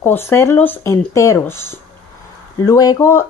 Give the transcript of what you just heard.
Cocerlos enteros. Luego